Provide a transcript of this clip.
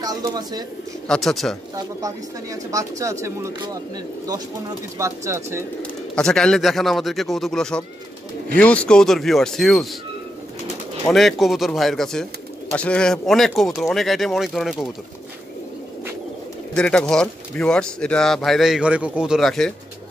কালদম আছে। আচ্ছা আচ্ছা। তারপর পাকিস্তানি আছে, বাচ্চা আছে, মূলত আপনার 10-15 পিস বাচ্চা আছে। আচ্ছা, কাইন্ডলি দেখান আমাদেরকে কবুতরগুলো সব। হিউজ কবুতর ভিউয়ার্স, হিউজ, অনেক কবুতর ভাইয়ের কাছে। আসলে অনেক কবুতর, অনেক আইটেম, অনেক ধরনের কবুতর। এদের এটা ঘর ভিউয়ার্স, এটা ভাইরা এই ঘরে কবুতর রাখে।